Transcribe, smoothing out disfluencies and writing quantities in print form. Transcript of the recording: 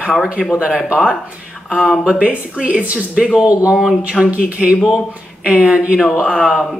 Power cable that I bought. But basically it's just big old long chunky cable, and you know,